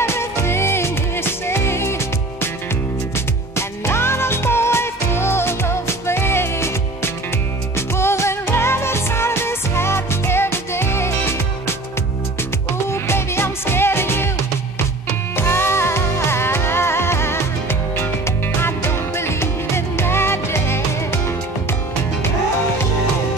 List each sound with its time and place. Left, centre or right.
0.0 s music: left
3.5 s music: left
12.9 s music: left
15.3 s music: left